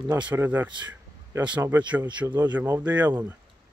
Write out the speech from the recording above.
Nas u redakciju. Ja sam obećao da ću dođem ovde i evo me.